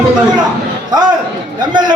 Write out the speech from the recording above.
Sir, MLA.